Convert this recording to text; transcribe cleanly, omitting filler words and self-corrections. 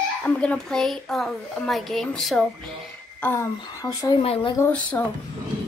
I'm gonna play my game. So I'll show you my Legos. So.